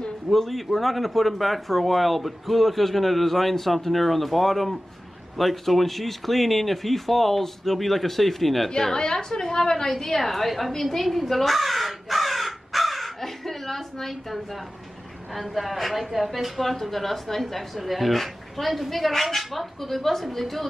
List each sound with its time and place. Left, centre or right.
0.3 s a woman's voice: centre
8.6 s a woman's voice: centre
9.8 s a woman's voice: centre